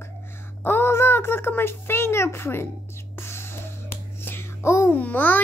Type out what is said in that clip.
Oh, look at my fingerprints. Oh my.